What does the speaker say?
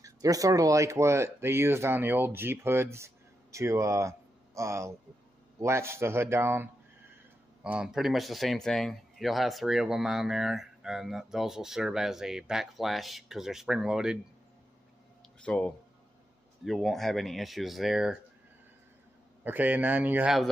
They're sort of like what they used on the old Jeep hoods to latch the hood down. Pretty much the same thing. You'll have three of them on there, and those will serve as a backflash because they're spring-loaded. So you won't have any issues there. Okay, and then you have